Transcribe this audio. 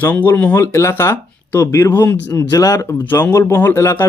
জঙ্গলমহল এলাকা। তো বীরভূম জেলার জঙ্গলমহল এলাকার।